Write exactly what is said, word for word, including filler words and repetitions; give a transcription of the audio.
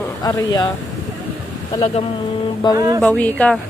area, talagang bawing-bawi ka.